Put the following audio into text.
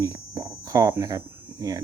ปลอกครอบนะครับ เนี่ย